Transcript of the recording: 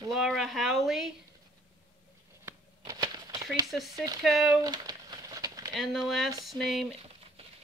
Laura Howley, Teresa Sitko, and the last name